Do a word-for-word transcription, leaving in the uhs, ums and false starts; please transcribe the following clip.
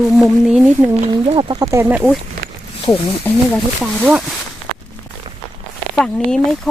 ดูมุมนี้นิดนึงมียอดตั๊กแตนไหมอุ้ย ถุงไอ้นี่วาทิตาร่วง ฝั่งนี้ไม่ค่อย